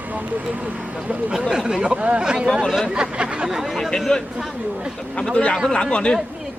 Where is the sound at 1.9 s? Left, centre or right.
Right.